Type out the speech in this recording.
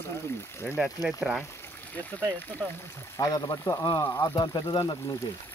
రెండు ఎట్లా ఎత్తురా? అది అట్లా పట్టుకో. దాని పెద్దదాన్ని అట్లా నువ్వు చేయి.